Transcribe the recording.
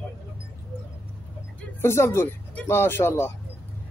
Firsi Abdul, maasha Allah.